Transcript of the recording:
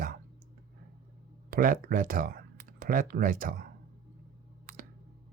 Flat letter, flat letter.